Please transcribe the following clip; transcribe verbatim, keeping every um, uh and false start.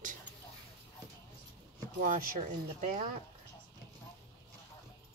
Washer in the back.